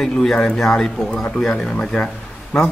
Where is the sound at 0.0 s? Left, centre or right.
Centre.